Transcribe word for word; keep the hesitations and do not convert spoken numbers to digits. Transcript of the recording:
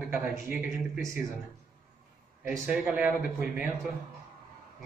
De cada dia que a gente precisa, né? É isso aí, galera, o depoimento.